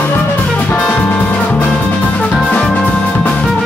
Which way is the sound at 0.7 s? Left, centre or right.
Left.